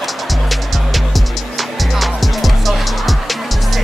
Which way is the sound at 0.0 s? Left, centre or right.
Centre.